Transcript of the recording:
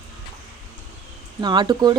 నాటుకోడి.